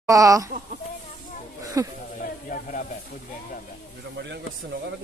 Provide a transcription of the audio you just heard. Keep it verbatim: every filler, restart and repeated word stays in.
Jak, jak hrabe, podívej, jak hrabe. Ta Marianka se.